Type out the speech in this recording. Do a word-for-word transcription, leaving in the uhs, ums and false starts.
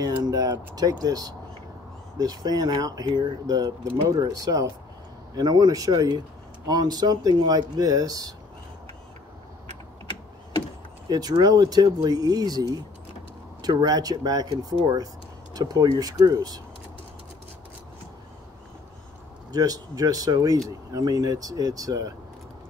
And uh, take this, this fan out here, the, the motor itself, and I want to show you on something like this, it's relatively easy to ratchet back and forth to pull your screws. Just, just so easy. I mean, it's, it's, uh,